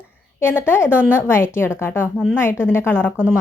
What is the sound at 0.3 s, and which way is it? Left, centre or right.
Speech, left.